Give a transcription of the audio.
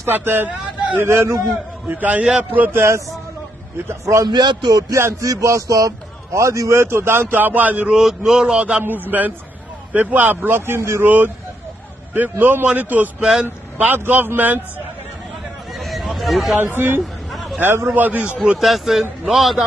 Started in Enugu. You can hear protests from here to P&T bus stop, all the way to down to Agbani Road. No other movement. People are blocking the road. No money to spend. Bad government. You can see everybody is protesting. No other.